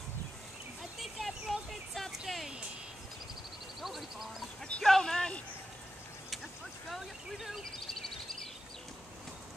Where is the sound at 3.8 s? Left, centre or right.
Centre.